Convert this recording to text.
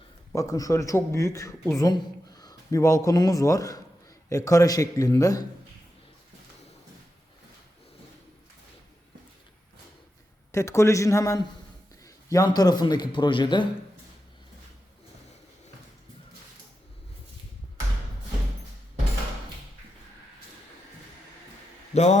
Bakın şöyle çok büyük, uzun bir balkonumuz var. Kare şeklinde. TED Kolej'in hemen yan tarafındaki projede. Devam.